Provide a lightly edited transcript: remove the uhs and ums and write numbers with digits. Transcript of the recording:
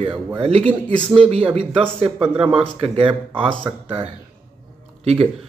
गया हुआ है, लेकिन इसमें भी अभी 10 से 15 मार्क्स का गैप आ सकता है, ठीक है।